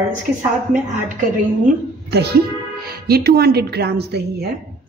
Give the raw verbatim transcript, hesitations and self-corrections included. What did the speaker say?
इसके साथ मैं ऐड कर रही हूँ दही। ये दो सौ ग्राम्स दही है।